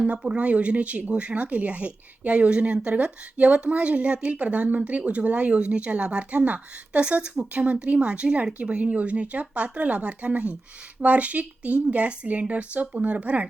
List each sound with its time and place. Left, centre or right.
0.0 s a woman's voice: right